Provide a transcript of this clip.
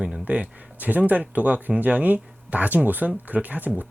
있는데 재정 자립도가 굉장히 낮은 곳은 그렇게 하지.